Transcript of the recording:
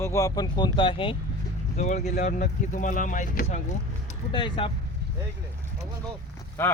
बघू आपण कोणता आहे. जवळ गेल्यावर नक्की तुम्हाला माहिती सांगू. कुठं आहे साप? हा.